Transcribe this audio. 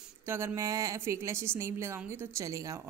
तो अगर मैं फेक लैशेस नहीं भी लगाऊंगी तो चलेगा।